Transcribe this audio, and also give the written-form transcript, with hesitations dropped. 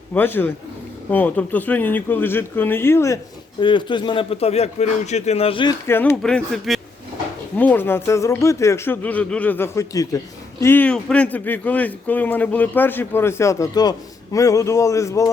Бачили? О, тобто свині ніколи жидкого не їли. Хтось мене питав, як переучити на жидке. Ну, в принципі, можна це зробити, якщо дуже-дуже захотіти. І, в принципі, коли в мене були перші поросята, то ми годували.